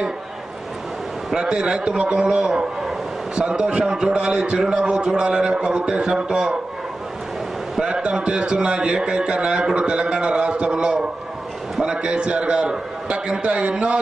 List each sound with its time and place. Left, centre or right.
1.3 s a man's voice: right
7.8 s a man's voice: right